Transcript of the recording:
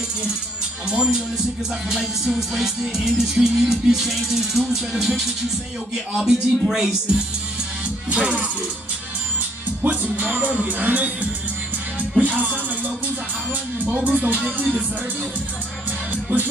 I'm only on this shit cause I feel like this shit was wasted. Industry needed these changes. Dudes better fix it. You say you'll get RBG braces. Face it. What you know that we earn it? We outside the locals, I outline you moguls, don't think we deserve it.